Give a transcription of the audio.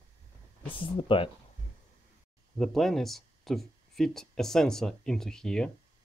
This is the plan. The plan is to fit a sensor into here.